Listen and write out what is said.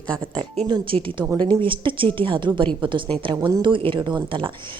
ಆಗುತ್ತೆ. ಇನ್ನೊಂದು ಚೀಟಿ ತೊಗೊಂಡು ನೀವು ಎಷ್ಟು ಚೀಟಿ ಆದರೂ ಬರೀಬೋದು ಸ್ನೇಹಿತರೆ, ಒಂದು ಎರಡು ಅಂತಲ್ಲ.